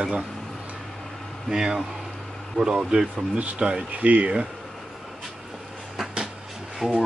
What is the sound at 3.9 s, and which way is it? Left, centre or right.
Speech, right.